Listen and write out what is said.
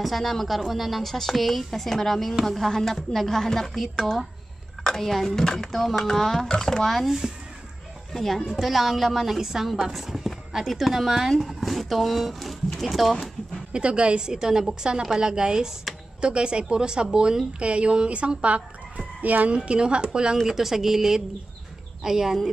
Sana magkaroon na ng sachet kasi maraming naghahanap dito. Ayan, ito mga swan. Ayan, ito lang ang laman ng isang box. At ito naman, ito guys, ito nabuksan na pala guys. Ito guys ay puro sabon, kaya yung isang pack, ayan, kinuha ko lang dito sa gilid. Ayan.